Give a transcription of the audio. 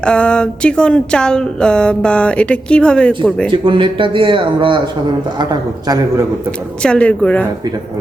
চিকন চাল বা এটা কিভাবে করবে? চিকন নেটটা দিয়ে আমরা সাধারণত আটা চালের গুঁড়া করতে পারবো। চালের গুঁড়া। হ্যাঁ, পিঠা।